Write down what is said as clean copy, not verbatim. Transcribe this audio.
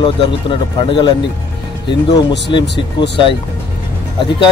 జరుగుతున్న పండుగలన్నీ హిందూ, ముస్లిం, సిక్కు, సాయి అధికార.